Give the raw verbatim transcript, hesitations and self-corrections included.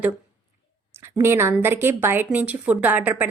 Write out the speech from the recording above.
నేను అందరికీ బయట నుంచి ఫుడ్ ఆర్డర్ పెడతాను.